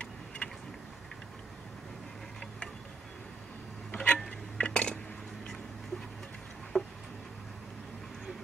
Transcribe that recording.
(no speech)